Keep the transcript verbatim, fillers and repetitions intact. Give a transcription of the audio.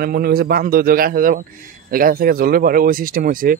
মনে হয়েছে বান্ধব যে গাছে যাবেন গাছ থেকে জ্বলতে পারে, ওই সিস্টেম হয়েছে।